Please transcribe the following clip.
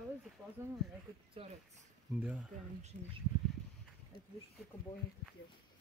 Е запазено, не е като царец. Да. Ето виж тук бойни такива.